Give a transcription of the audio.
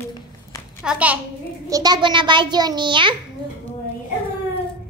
Okey, kita guna baju ni ya.